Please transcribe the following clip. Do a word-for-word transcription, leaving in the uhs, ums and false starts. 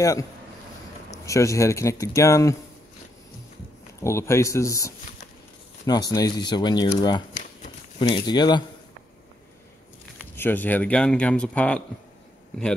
Out. Shows you how to connect the gun, all the pieces, nice and easy. So when you're uh, putting it together, shows you how the gun comes apart and how